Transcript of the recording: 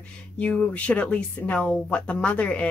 You should at least know what the mother